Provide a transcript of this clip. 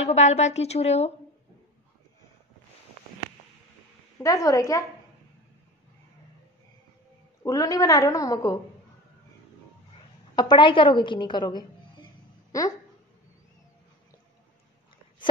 को बार बार क्यों छू रहे हो? दर्द हो रहा है क्या? उल्लू नहीं बना रहे हो ना मम्मा को? अब पढ़ाई करोगे कि नहीं करोगे? हम्म?